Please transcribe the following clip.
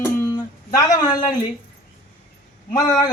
दादा म्हणायला लागली मला.